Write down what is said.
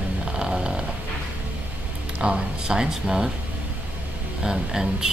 On science mode, and